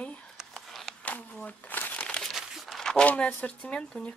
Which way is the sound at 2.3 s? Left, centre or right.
Centre.